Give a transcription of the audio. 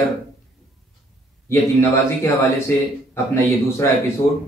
यतीम नवाजी के हवाले से अपना ये दूसरा एपिसोड।